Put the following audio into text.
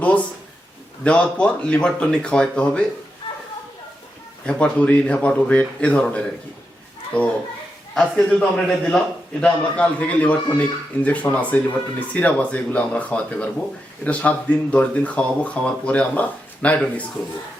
Dose দেওয়ার পর liver tonic খাওয়াইতে হবে, হেপাটোরিন, হেপাটোভেট এ ধরনের আর কি। তো আজকে যেহেতু আমরা এটা দিলাম, এটা আমরা কাল থেকে liver tonic injection আছে, liver tonic syrup আছে, এগুলো আমরা খাওয়াতে পারবো। এটা 7 দিন 10 দিন খাওয়াবো, খাওয়ার পরে আমরা নাইট্রোমিক্স করবো।